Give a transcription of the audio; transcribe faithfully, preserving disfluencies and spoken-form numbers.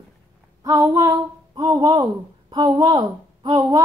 Power, power, power, power.